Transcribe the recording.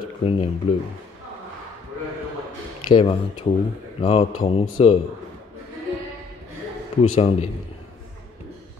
Green and blue，可以吗？图，然后同色不相邻。